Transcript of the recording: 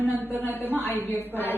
नंतर नाही तर मग IVF करायला.